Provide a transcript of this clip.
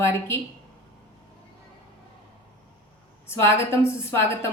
వారికి స్వాగతం సుస్వాగతం.